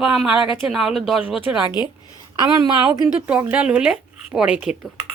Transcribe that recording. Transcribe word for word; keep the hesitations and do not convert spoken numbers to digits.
মারা গেছে না হলে দশ বছর আগে, আমার মাও কিন্তু টক ডাল হলে পরে খেত।